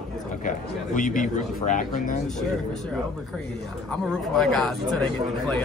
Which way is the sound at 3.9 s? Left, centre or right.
Centre.